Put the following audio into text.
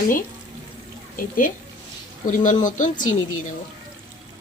আমি এতে পরিমাণ মতন চিনি দিয়ে দেবো।